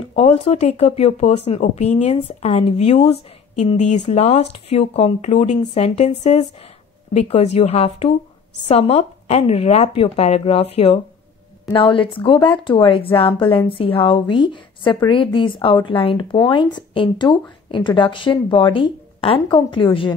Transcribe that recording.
Also take up your personal opinions and views in these last few concluding sentences, because you have to sum up and wrap your paragraph here. Now let's go back to our example and see how we separate these outlined points into introduction, body and conclusion.